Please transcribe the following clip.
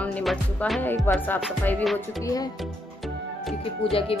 निमट चुका है, एक बार साफ सफाई भी हो चुकी है, क्योंकि पूजा की।